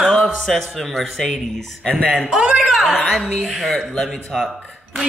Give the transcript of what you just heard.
So obsessed with Mercedes, and then oh my god, when I meet her, let me talk.